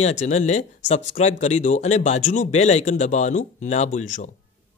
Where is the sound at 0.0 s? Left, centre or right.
Left.